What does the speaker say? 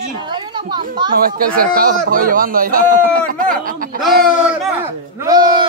No ves que el cercado estaba llevando allá. ¡Norma! ¡Norma! ¡Norma!